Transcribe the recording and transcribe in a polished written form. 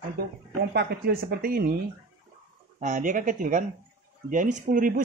Untuk pompa kecil seperti ini, nah dia kan kecil kan, dia ini 10.000.